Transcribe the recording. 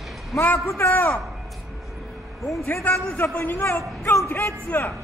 卖国党，共产党是日本人的狗摊子。